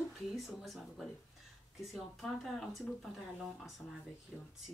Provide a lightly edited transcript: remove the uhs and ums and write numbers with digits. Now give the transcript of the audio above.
Piece, mwen se m ap kole. Ki se yon pantalon, yon ti bout pantalon ansanm avèk yon ti.